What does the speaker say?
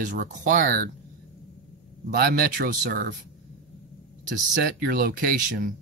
Is required by MetroServe to set your location